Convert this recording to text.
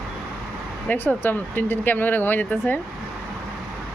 দেখছো টিনটিন কেমন করে ঘুমাই যেতেছে।